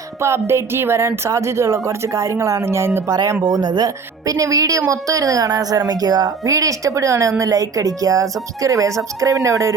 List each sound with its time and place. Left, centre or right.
0.2 s speech: right
3.4 s a woman's voice: right